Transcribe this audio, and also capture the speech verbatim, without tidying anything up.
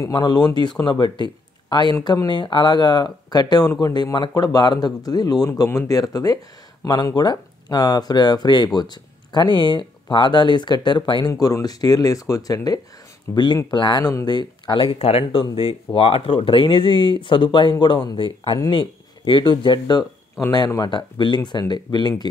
మనం లోన్ తీసుకున్న బట్టి ఆ ఇన్కమ్ని అలాగా కట్టామనుకోండి, మనకు కూడా భారం తగ్గుతుంది, లోన్ గమ్మున తీరుతుంది, మనం కూడా ఫ్రీ ఫ్రీ అయిపోవచ్చు. కానీ పాదాలు వేసి కట్టారు, పైన ఇంకో రెండు స్టేర్లు వేసుకోవచ్చండి. బిల్డింగ్ ప్లాన్ ఉంది, అలాగే కరెంట్ ఉంది, వాటర్ డ్రైనేజీ సదుపాయం కూడా ఉంది, అన్నీ A to Z ఉన్నాయన్నమాట బిల్డింగ్స్ అండి బిల్డింగ్కి.